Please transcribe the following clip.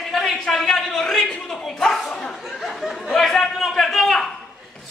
Devidamente alinhado no ritmo do compasso. O exército não perdoa.